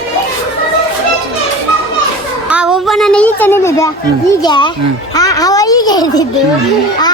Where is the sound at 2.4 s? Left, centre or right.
Centre.